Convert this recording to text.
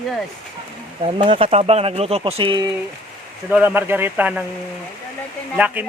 Yes. Yan, mga katabang, nagluto po si Lola Margarita ng Lucky.